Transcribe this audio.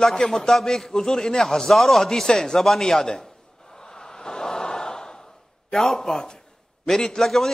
के मुताबिक हुजूर इन्हें हजारों हदीसें जबानी याद हैं। क्या बात है। मेरी इतला के मुताबिक।